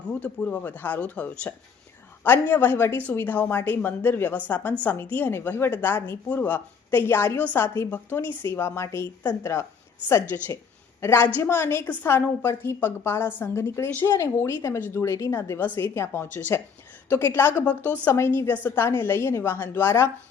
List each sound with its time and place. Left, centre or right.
0.1 s speech: centre
8.3 s speech: right
8.5 s a woman's voice: left
14.8 s speech: left
15.0 s a woman's voice: left